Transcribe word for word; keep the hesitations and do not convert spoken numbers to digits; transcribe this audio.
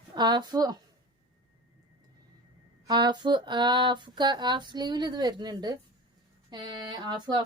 Half half half half സ്ലീവിൽ ഇത് വരുന്നുണ്ട്. Half.